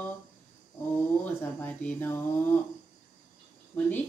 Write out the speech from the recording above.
ໂອ້ ສະບາຍດີເນາະ. ມື້ນີ້